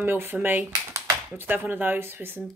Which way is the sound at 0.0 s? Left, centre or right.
Right.